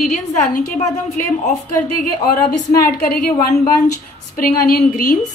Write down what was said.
Ingredients डालने के बाद हम फ्लेम ऑफ कर देंगे और अब इसमें ऐड करेंगे 1 bunch spring onion greens.